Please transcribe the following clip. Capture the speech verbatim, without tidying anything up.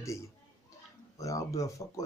ويا رب يوفقكم.